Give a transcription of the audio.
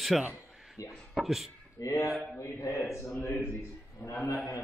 Some. Yeah. Just. Yeah, we've had some newsies, and I'm not going to.